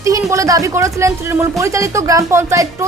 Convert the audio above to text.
ভিত্তিহীন বলে দাবি করেছিলেন তৃণমূল পরিচালিত গ্রাম পঞ্চায়েত।